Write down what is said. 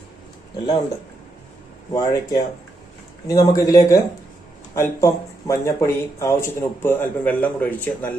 എല്ലാം ഉണ്ട്, വാഴയ്ക്ക. ഇനി നമുക്കിതിലേക്ക് അല്പം മഞ്ഞപ്പൊടി, ആവശ്യത്തിന് ഉപ്പ്, അല്പം വെള്ളം കൂടെ ഒഴിച്ച് നല്ല